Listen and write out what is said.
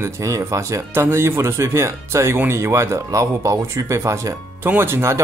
的田野发现，但是衣服的碎片在1公里以外的老虎保护区被发现。通过警察调。